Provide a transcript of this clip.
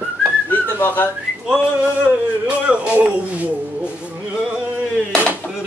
Weitermachen.